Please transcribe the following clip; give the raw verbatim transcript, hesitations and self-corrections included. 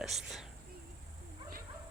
Jest.